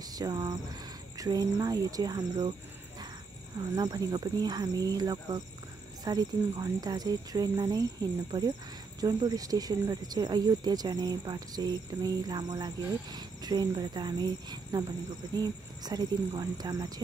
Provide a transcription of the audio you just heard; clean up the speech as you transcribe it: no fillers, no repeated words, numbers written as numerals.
ट्रेनमा। यो चाहिँ हाम्रो नभनेको पनि हामी लगभग 3.5 घन्टा चाहिँ ट्रेनमा नै हिँड्नु पर्यो। जौनपुर स्टेसनबाट चाहिँ अयोध्या जाने बाटो चाहिँ एकदमै लामो लाग्यो है। ट्रेनबाट त हामी नभनेको पनि 3.5 घन्टामा चाहिँ।